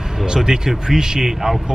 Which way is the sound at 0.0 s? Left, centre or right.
Centre.